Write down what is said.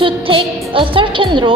To take a certain route.